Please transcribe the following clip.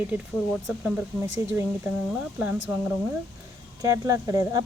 884 WhatsApp நம்பருக்கு message வைங்க தங்கங்களா. Plans வாங்குறவங்க கேட்லாக் கிடையாது.